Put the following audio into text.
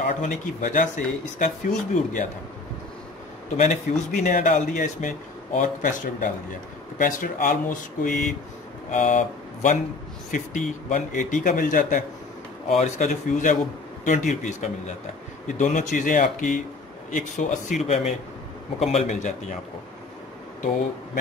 Start होने की वजह से इसका फ्यूज़ भी उड़ गया था, तो मैंने फ्यूज़ भी नया डाल दिया इसमें और कैपेसिटर भी डाल दिया। कैपेसिटर आलमोस्ट कोई 150 180 का मिल जाता है और इसका जो फ्यूज़ है वो 20 रुपीज़ का मिल जाता है। ये दोनों चीज़ें आपकी 180 रुपये में मुकम्मल मिल जाती हैं आपको। तो मैं